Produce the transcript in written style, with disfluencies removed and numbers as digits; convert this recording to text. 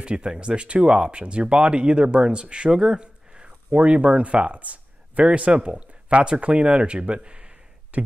Things. There's two options. Your body either burns sugar or you burn fats. Very simple. Fats are clean energy, but to